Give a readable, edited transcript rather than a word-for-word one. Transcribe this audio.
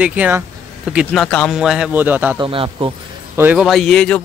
देखिए ना तो कितना काम हुआ है वो बताता हूँ मैं आपको। तो देखो भाई ये जो।